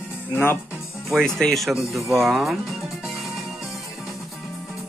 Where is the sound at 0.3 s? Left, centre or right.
Left.